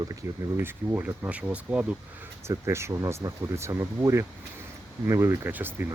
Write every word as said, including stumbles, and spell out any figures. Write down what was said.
Такий от невеличкий огляд нашого складу. Це те, що у нас знаходиться на дворі. Невелика частина.